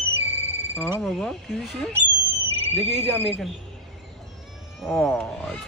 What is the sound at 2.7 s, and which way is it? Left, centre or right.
Speech, right.